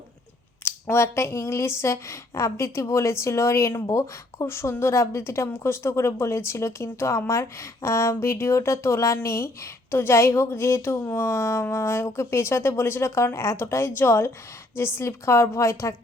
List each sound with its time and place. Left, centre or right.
0.6 s a woman's voice: left